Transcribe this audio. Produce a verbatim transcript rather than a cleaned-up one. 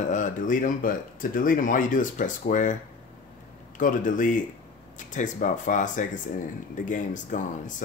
Uh, delete them, but to delete them, all you do is press square, go to delete. It takes about five seconds and the game is gone. So.